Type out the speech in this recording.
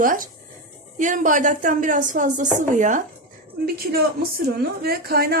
Var. Yarım bardaktan biraz fazla sıvı yağ, 1 kilo mısır unu ve kaynar